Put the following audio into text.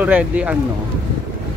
Already ano.